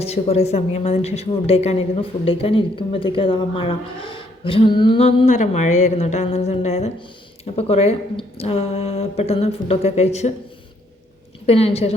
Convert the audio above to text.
കുറേ സമയം അതിന് ശേഷം ഫുഡ് കഴിക്കാനിരുന്നു. ഫുഡ് കഴിക്കാനിരിക്കുമ്പോഴത്തേക്ക് അത് ആ മഴ, ഒരൊന്നൊന്നര മഴയായിരുന്നു കേട്ടോ അന്നത്തെ ഉണ്ടായത്. അപ്പോൾ കുറേ പെട്ടെന്ന് ഫുഡൊക്കെ കഴിച്ച് പിന്നെ അതിന് ശേഷം.